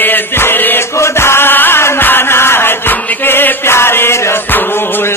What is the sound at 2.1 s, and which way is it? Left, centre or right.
Music, left.